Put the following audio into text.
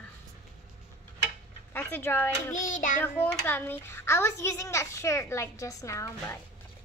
That's a drawing of the whole family. I was using that shirt like just now, but.